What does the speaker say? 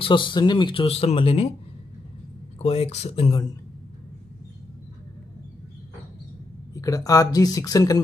వస్తుంది, మీకు చూస్తాను మళ్ళీని. కోఎక్స్ ఇంకోండి ఇక్కడ RG6 అని.